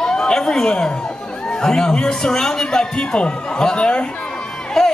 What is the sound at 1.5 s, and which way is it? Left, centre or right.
A man's voice, centre.